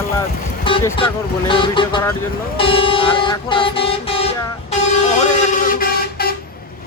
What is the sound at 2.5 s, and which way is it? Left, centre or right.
Vehicle, centre.